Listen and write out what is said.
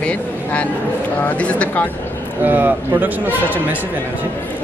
Made, and this is the card. Production of such a massive energy.